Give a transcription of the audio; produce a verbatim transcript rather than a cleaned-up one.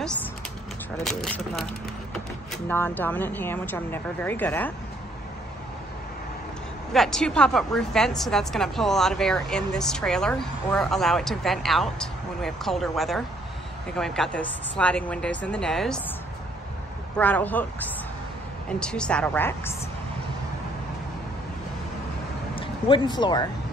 Try to do this with my non-dominant hand, which I'm never very good at. We've got two pop-up roof vents, so that's gonna pull a lot of air in this trailer or allow it to vent out when we have colder weather. Again, we've got those sliding windows in the nose, bridle hooks, and two saddle racks. Wooden floor.